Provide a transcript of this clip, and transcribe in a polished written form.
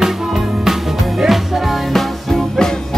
E sarai una superstar.